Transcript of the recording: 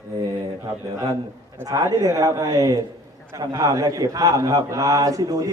นี่ครับเดี๋ยวท่านช้านิดนึงนะครับให้ช่างภาพและเก็บภาพนะครับราชินูที่